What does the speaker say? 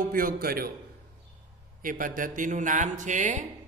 ઉપયોગ કર્યો. એ પદ્ધતિનું નામ છે.